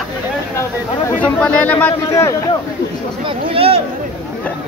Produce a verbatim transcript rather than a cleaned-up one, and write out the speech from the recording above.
कुसुम ले ले माथि से।